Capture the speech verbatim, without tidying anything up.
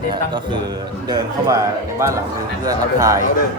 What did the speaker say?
ก็คือเดินเข้ามาในบ้านหลังนึงเพื่อทักทาย